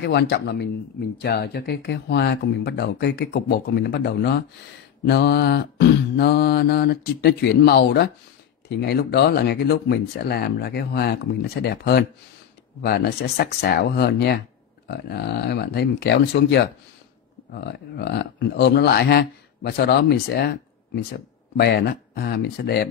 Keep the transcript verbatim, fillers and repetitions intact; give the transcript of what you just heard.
Cái quan trọng là mình mình chờ cho cái cái hoa của mình bắt đầu, cái cái cục bột của mình nó bắt đầu nó nó nó nó nó, nó chuyển màu đó, thì ngay lúc đó là ngay cái lúc mình sẽ làm ra cái hoa của mình nó sẽ đẹp hơn và nó sẽ sắc sảo hơn nha. Rồi, đó, các bạn thấy mình kéo nó xuống chưa? Rồi, rồi mình ôm nó lại ha, và sau đó mình sẽ mình sẽ bè nó, à, mình sẽ đè.